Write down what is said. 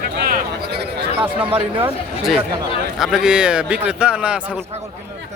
5 নম্বর union. জি, আপনি কি বিক্রেতা না ছাগল?